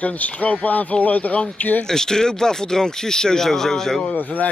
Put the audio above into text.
Een stroopwafeldrankje. Een stroopwafeldrankje, zo, zo, zo, zo.